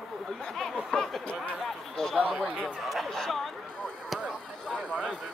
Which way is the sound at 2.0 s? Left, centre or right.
Centre.